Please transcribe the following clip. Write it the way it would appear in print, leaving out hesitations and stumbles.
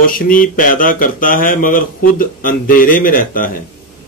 रोशनी पैदा करता है मगर खुद अंधेरे में रहता है।